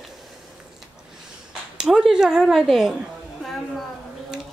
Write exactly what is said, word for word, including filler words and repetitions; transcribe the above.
Who did your hair like that? My mommy.